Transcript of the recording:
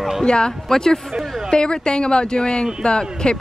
Yeah. What's your favorite thing about doing the Cape